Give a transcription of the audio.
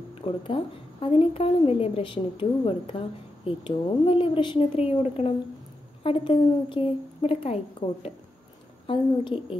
കൊടുക്കുക, അതിനേക്കാളും വലിയ ബ്രഷിന് 2 കൊടുക്കുക, ഏറ്റവും വലിയ ബ്രഷിന് 3 കൊടുക്കണം. അടുത്തത് നോക്കിയേ, ഇവിടെ കൈക്കോട്ട്, അത് നോക്കി.